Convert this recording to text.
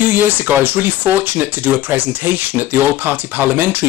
Few years ago, I was really fortunate to do a presentation at the All-Party Parliamentary